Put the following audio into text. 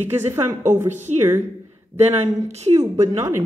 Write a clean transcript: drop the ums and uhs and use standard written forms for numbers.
Because if I'm over here, then I'm in Q, but not in